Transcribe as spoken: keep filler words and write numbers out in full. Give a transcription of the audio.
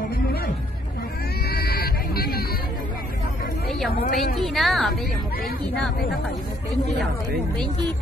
Bây giờ một bên gì nữa, bây giờ một bên gì nữa, bây giờ phải một bên gì ở một bên gì.